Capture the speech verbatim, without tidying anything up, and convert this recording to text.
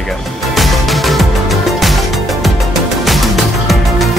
Go.